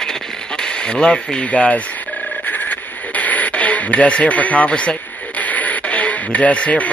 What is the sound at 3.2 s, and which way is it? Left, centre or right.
Radio, left.